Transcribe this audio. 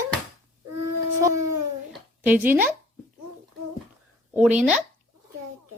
소. 돼지는? 오리는?